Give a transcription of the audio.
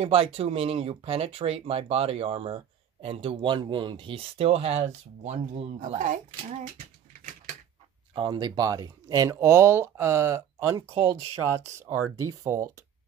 By 2, meaning you penetrate my body armor and do 1 wound. He still has 1 wound left. Okay, all right. On the body. And all uncalled shots are default.